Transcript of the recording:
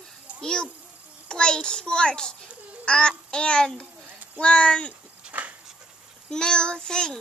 You play sports and learn new things.